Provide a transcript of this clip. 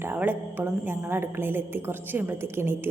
അവളെപ്പോഴും ഞങ്ങൾ അടുക്കളയിലെത്തി കുറച്ച് കഴിയുമ്പോഴത്തേക്ക് എണീറ്റ്.